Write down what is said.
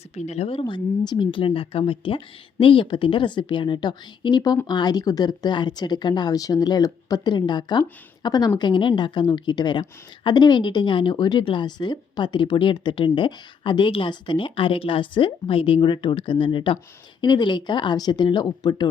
Recipe ഉണ്ടല്ലോ, വെറും 5 മിനിറ്റിൽ ഉണ്ടാക്കാൻ പറ്റിയ നെയ്യപ്പത്തിന്റെ റെസിപ്പിയാണ് കേട്ടോ. ഇനിയിപ്പം അരി കുതിർത്ത് അരച്ചെടുക്കേണ്ട ആവശ്യമൊന്നുമില്ല, എളുപ്പത്തിലുണ്ടാക്കാം. അപ്പോൾ നമുക്കെങ്ങനെ ഉണ്ടാക്കാൻ നോക്കിയിട്ട് വരാം. അതിന് വേണ്ടിയിട്ട് ഞാൻ ഒരു ഗ്ലാസ് പത്തിരിപ്പൊടി എടുത്തിട്ടുണ്ട്. അതേ ഗ്ലാസ് തന്നെ അര ഗ്ലാസ് മൈദയും കൂടെ ഇട്ട് കൊടുക്കുന്നുണ്ട് കേട്ടോ. ഇനി ഇതിലേക്ക് ആവശ്യത്തിനുള്ള ഉപ്പിട്ട്.